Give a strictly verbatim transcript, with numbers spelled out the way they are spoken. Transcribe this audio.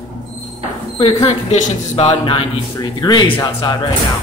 For your current conditions, it's about ninety-three degrees outside right now.